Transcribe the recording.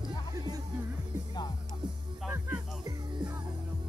No.